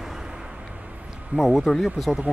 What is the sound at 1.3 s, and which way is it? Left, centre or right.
Speech, right.